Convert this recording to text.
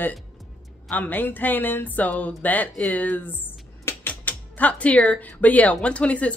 I'm maintaining, so that is top tier. But yeah, 126.